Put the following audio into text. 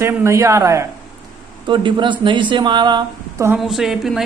Same नहीं आ रहा है, तो डिफरेंस नहीं सेम आ रहा तो हम उसे एपी नहीं।